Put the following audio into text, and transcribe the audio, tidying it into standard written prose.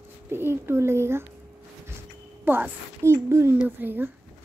तो एक डोर लगेगा, बस एक डोर इनफ रहेगा।